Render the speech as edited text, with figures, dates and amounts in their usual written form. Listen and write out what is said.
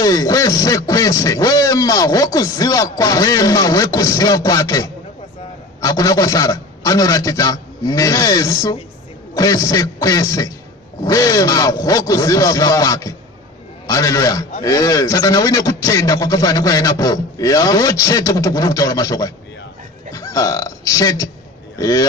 Kwese kwese. Hwema hwokuziva kwake. Hwema hwekuziva kwake. Hakuna kwasara. Anoratidza nesu. Kwese kwese. Hwema hwokuziva kwake. Haleluya. Saka nauine kutenda kwakafanana nekwaina Paul. Ndo chete kuti ugone kutaura mashoko aya. Chete.